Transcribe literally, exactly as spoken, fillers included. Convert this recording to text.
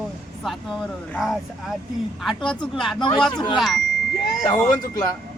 सातवा बरोबर आहे. हा, स- आ, तीन. आठवा चुकला, नववा चुकला. दहावा पण चुकला.